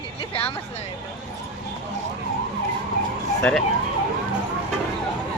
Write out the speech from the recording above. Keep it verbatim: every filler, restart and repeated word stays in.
Idli famous. సరే.